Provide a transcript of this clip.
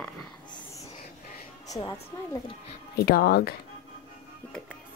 So that's my dog. You could.